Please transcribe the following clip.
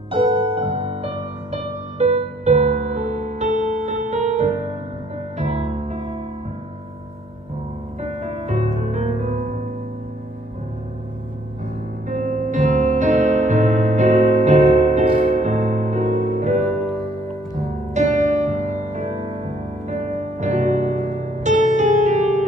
(no speech)